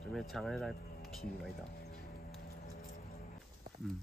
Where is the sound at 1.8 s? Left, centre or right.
Left.